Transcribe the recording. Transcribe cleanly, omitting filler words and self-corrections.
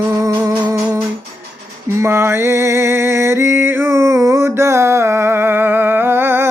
মায়েরই উদার।